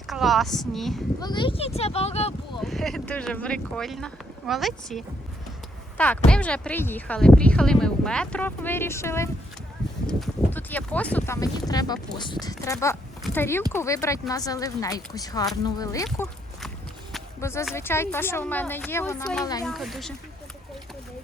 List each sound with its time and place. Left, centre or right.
0.1 s speech: centre
1.2 s speech: centre
2.6 s speech: centre
6.0 s speech: centre
16.6 s a sound: centre
17.7 s speech: centre